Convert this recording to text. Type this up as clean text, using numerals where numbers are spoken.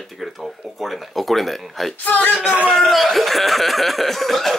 ってくると怒れない。怒れない。はい。ふざけんなお前ら。